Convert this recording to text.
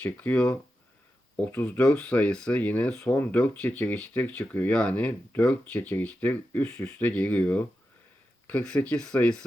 Çıkıyor. 34 sayısı yine son 4 çekiliştir çıkıyor. Yani 4 çekiliştir üst üste geliyor. 48 sayısı.